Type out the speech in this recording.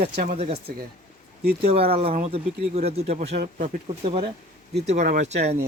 যাচ্ছে আমাদের কাছ থেকে, দ্বিতীয়বার আল্লাহর রহমতে বিক্রি করে দুটা পয়সা প্রফিট করতে পারে, দ্বিতীয়বার আবার চায় নিয়ে।